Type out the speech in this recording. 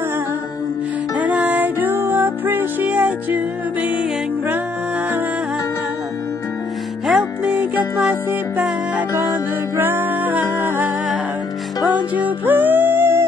And I do appreciate you being round. Help me get my feet back on the ground. Won't you please?